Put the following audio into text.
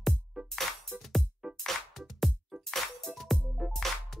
(no speech)